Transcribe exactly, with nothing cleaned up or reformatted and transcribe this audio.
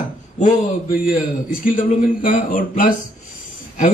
वो skill development का और प्लस।